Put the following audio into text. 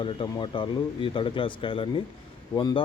టమోటాలు ఈ third class కాయలన్నీ 100.